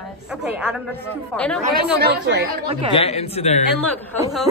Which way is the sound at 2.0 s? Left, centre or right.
Right.